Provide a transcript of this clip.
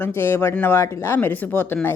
చేయబడిన వాటిలా మెరిసిపోతున్నాయి.